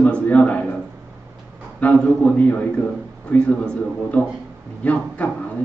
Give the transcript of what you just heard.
Christmas 要来了，那如果你有一个 Christmas 的活动，你要干嘛呢？